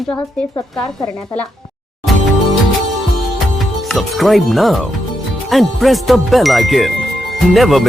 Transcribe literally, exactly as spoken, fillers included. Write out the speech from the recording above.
यांच्या हस्ते सत्कार करण्यात आला. Subscribe now and press the bell icon. Never miss.